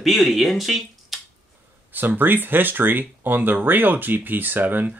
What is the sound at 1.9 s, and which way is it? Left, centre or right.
Speech, right.